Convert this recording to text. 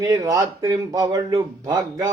రాత్రింపవళ్ళు భగ్గ.